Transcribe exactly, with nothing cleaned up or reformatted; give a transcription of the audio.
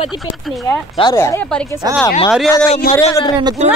பத்தி பேசுனீங்க. யாரு? இலைய பறிக்க சொன்னீங்க. மரியாதை மரியாதை என்ன?